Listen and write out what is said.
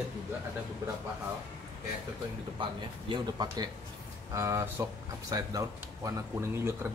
Juga ada beberapa hal kayak contoh yang di depannya, dia udah pakai shock upside down, warna kuningnya juga keren.